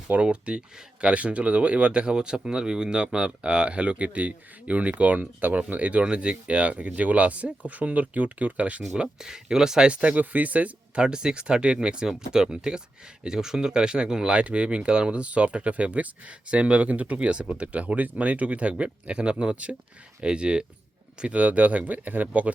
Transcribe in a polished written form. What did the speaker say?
পরবর্তী কালেকশন চলে যাবো। এবার দেখা হচ্ছে আপনার বিভিন্ন আপনার hello Kitty, unicorn, তারপর আপনার এই ধরনের যেগুলো আছে, খুব সুন্দর কিউট কিউট কালেকশনগুলো। এগুলো সাইজ থাকবে free size, 36, 38 maximum বুঝতে পারবেন, ঠিক আছে? এই যে খুব সুন্দর কালেকশন, একদম light baby pink colour মধ্যে সফট একটা ফেব্রিক্স। সেমভাবে কিন্তু টুপি আছে, প্রত্যেকটা হুডি মানে টুপি থাকবে। এখানে আপনার হচ্ছে এই যে ফিতা দেওয়া থাকবে, এখানে পকেট।